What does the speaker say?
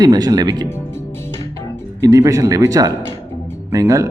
Intimation ലഭിക്കും. Intimation ലഭിച്ചാൽ നിങ്ങൾ